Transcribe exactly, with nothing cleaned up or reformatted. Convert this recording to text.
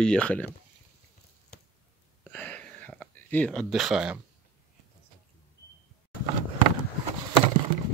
Приехали. И отдыхаем.